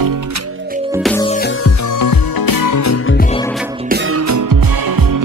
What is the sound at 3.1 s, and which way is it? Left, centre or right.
Music, centre.